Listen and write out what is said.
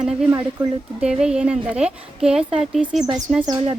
ಮನವಿ ಮಾಡಿಕೊಳ್ಳುತ್ತಿದ್ದೇವೆ. ಏನೆಂದರೆ, KSRTC ಬಸ್ನ ಸೌಲಭ್ಯ.